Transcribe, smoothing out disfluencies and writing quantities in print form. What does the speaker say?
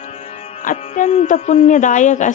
अत्यंत पुण्यदायक.